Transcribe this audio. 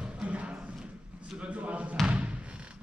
4分钟。